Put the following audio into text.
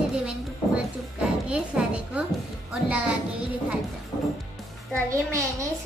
Ribbon को पूरा चिपका के सारे को और लगा के भी दिखाता हूँ। तो अभी मैंने इस